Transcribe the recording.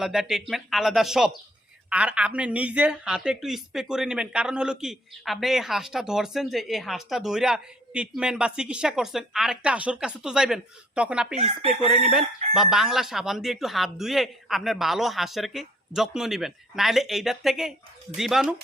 আলাদা ট্রিটমেন্ট, আলাদা সব। আর আপনি নিজের হাতে একটু স্প্রে করে নেবেন। কারণ হলো কি, আপনি এই হাঁসটা ধরছেন, যে এই হাঁসটা ধইরা ট্রিটমেন্ট বা চিকিৎসা করছেন, আরেকটা হাঁসের কাছে তো যাইবেন, তখন আপনি স্প্রে করে নেবেন বা বাংলা সাবান দিয়ে একটু হাত ধুয়ে আপনার ভালো হাঁসেরকে যত্ন নেবেন, নাহলে এইটার থেকে জীবাণু।